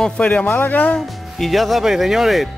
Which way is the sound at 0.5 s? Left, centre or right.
Left.